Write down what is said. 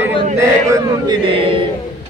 ಮುಂದೆ ಕುಂತಿದೆ.